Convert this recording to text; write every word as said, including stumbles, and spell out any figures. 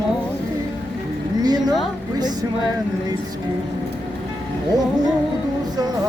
Ні на письменницьку огуду.